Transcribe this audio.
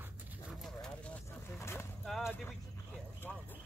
Did we have our outing last time too? Yep. Did we? Yeah, wow.